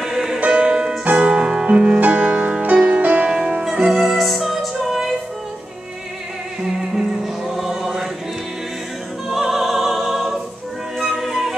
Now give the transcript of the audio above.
This our joyful hymn, of praise.